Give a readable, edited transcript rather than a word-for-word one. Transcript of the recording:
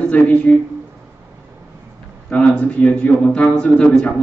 是 JPG？当然是 PNG。我们刚刚是不是特别强？